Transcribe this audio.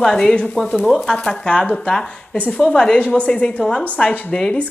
Varejo quanto no atacado, tá? E se for varejo, vocês entram lá no site deles.